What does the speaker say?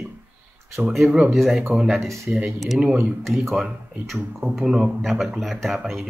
So every of these icon that is here, anyone you click on, it will open up that particular tab and you